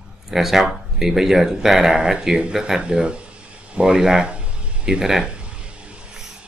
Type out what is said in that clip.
Là xong. Thì bây giờ chúng ta đã chuyển nó thành đường polyline như thế này.